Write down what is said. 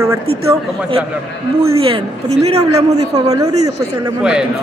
Robertito. ¿Cómo estás, Lorna? Muy bien. Primero hablamos de Favaloro y después hablamos de Bueno,